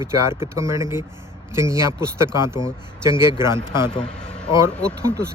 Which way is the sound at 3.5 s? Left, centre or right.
Centre.